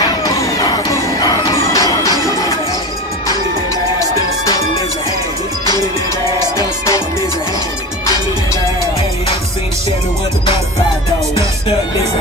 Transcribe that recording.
Seen Chevy with the butterfly though.